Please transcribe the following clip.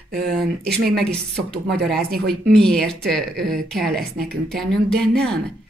És még meg is szoktuk magyarázni, hogy miért kell ezt nekünk tennünk, de nem.